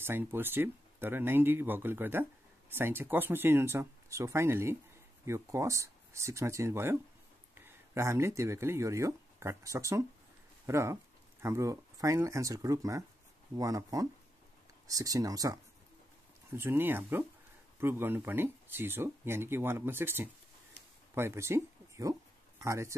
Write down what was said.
Sign positive, तर 9 degree भएकोले गर्दा साइन चाहिँ कसमा चेन्ज हुन्छ। सो फाइनली यो कस 6मा चेन्ज भयो र हामीले त्यो भएकोले यो र यो काट्न सक्छौँ र हाम्रो फाइनल एन्सरको रूपमा 1/16 आउँछ, जुन नै हाम्रो प्रुभ गर्नुपर्ने चिज हो, यानि कि 1/16 भएपछि यो आरएचएस।